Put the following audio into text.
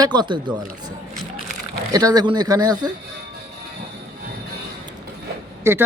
কতের দেওয়াল আছে। এটা দেখুন এখানে আছে, এটা।